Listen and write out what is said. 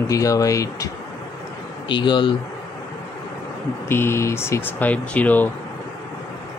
Gigabyte Eagle B650.